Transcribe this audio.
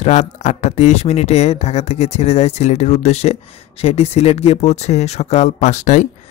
রাত 8টা 30 মিনিটে ঢাকা থেকে ছেড়ে যায় সিলেটের উদ্দেশ্যে। সেটি সিলেট গিয়ে পৌঁছে সকাল 5টায়।